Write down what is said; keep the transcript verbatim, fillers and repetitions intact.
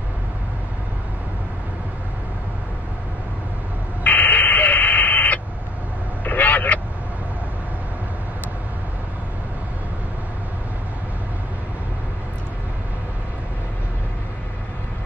Roger.